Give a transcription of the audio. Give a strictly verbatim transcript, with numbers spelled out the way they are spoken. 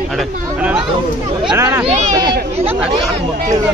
ಅಣ್ಣ ಅಣ್ಣ ಅಣ್ಣ.